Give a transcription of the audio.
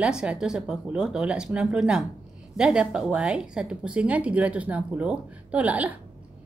180 tolak 96. Dah dapat Y, satu pusingan 360, tolaklah.